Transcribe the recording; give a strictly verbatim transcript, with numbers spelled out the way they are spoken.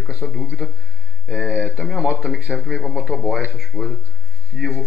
Com essa dúvida. É, também a moto também que serve também para motoboy, essas coisas. E eu vou